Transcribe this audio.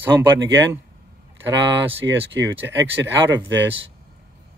Home button again. Ta-da, CSQ. To exit out of this,